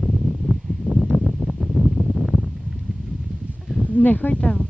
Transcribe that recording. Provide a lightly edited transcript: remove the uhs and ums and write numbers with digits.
Не хоч там.